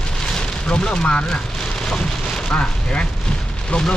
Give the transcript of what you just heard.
ลมเริ่มมาแล้วนะ เห็นไหม ลมเริ่ม